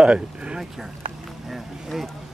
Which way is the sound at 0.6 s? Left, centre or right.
Centre.